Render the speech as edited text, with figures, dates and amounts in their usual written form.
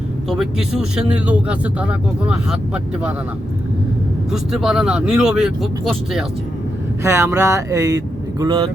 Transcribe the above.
তবে কিছু শ্রেণীর লোক আছে, তারা কখনো হাত পাততে পারে না, খুঁজতে পারে না, নীরবে খুব কষ্টে আছে। হ্যাঁ, আমরা এইগুলো।